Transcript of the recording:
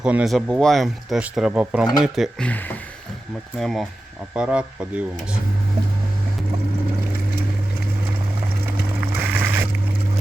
Не забуваємо, теж треба промити. Вмикнемо апарат, подивимося.